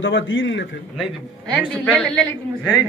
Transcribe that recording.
दवा दी इनने फिर? नहीं दी। ले ली थी मुझसे। नहीं।